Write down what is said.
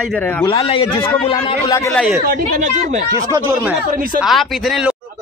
बुला लाइए, जिसको बुलाना है बुला के लाइए। रिकॉर्डिंग करना जुर्म है? किसको जुर्म है? आप इतने लोग।